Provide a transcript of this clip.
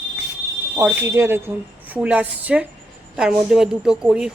অর্কিডে দেখুন ফুল আসছে, তার মধ্যে আবার দুটো কড়ি।